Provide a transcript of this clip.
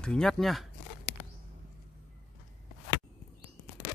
Thứ nhất nhá.